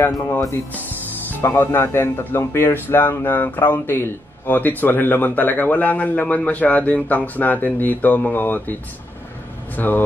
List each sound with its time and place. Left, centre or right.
1.3 s speech: left
9.8 s speech: left